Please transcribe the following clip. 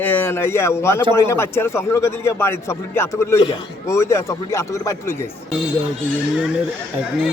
ইয়া ওখানে পড়ি না, বাচ্চারা চকলেট দিলে বাড়ি চকলেট কি হাতে করে লই যায়, ওই দেয় চকলেট কি হাতে করে বাড়িতে লই যায়। ইউনিয়নের ১ নং।